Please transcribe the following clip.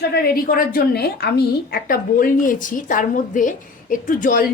মশলাটা রেডি করার জন্যে আমি একটা বোল নিয়েছি, তার মধ্যে একটু জল।